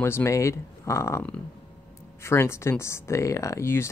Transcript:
Was made. For instance, they used